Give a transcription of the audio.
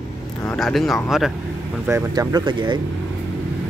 Đã đứng ngọn hết rồi, mình về mình chăm rất là dễ.